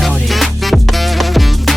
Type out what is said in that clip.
Audio.